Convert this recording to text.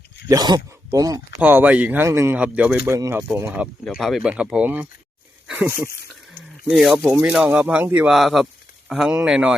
เดี๋ยวผมพ้อไว้อีกฮังหนึ่งครับ เดี๋ยวไปเบิ่งครับผมครับ เดี๋ยวพาไปเบิ่งครับผม นี่ครับผมพี่น้องครับ ฮังที่ว่าครับ ฮังน้อยๆ